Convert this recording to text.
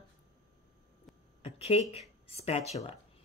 A cake spatula.